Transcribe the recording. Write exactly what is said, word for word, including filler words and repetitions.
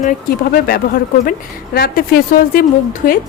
কিভাবে ব্যবহার করবেন? রাতে ফেস ওয়াশ দিয়ে মুখ ধুয়ে।